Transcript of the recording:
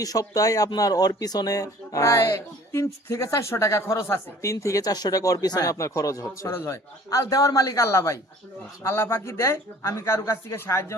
সপ্তাহে আপনার ওর পিছনে প্রায় 300 থেকে 400 টাকা খরচ আছে। 300 থেকে 400 টাকা ওর পিছনে আপনার খরচ হচ্ছে। খরচ হয়। আর দেওয়ার মালিক আল্লাহ ভাই, আল্লাহ পাকি দেয়। আমি কারো কাছ থেকে সাহায্য।